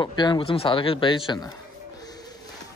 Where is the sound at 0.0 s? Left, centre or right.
Centre.